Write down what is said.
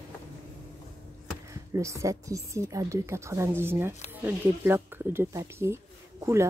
Le set ici à 2,99 €, des blocs de papier couleur.